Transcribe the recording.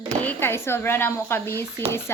Kay sobra na mo ka busy sa.